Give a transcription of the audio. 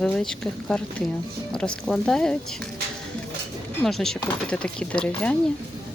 Невеличких картин розкладають. Можна ще купити такі дерев'яні.